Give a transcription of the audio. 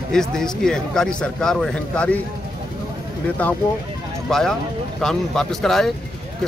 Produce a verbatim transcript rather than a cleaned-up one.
इस देश की अहंकारी सरकार और अहंकारी नेताओं को झुकाया, कानून वापस कराए।